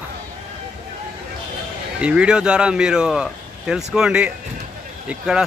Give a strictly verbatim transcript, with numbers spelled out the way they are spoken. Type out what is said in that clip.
ఈ వీడియో ద్వారా మీరు తెలుసుకోండి ఇక్కడ.